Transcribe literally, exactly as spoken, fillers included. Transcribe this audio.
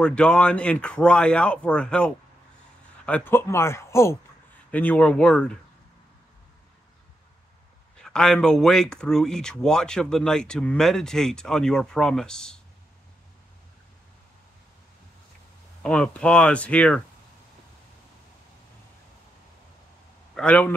Dawn and cry out for help. I put my hope in your word. I am awake through each watch of the night to meditate on your promise. I want to pause here. I don't know.